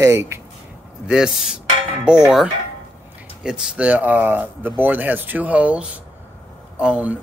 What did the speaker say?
Take this bore. It's the bore that has two holes on